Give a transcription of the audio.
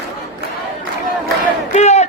দিয়ে।